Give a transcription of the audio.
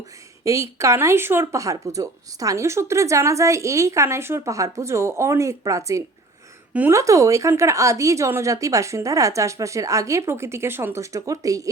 এই কানাইশ্বর পাহাড় পুজো। স্থানীয় সূত্রে জানা যায়, এই কানাইশ্বর পাহাড় পুজো অনেক প্রাচীন। মূলত এখানকার আদি জনজাতি বাসিন্দারা চাষবাসের আগে প্রকৃতিকে সন্তুষ্ট করতেই।